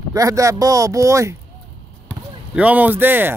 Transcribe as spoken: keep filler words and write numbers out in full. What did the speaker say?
Grab that ball, boy. You're almost there.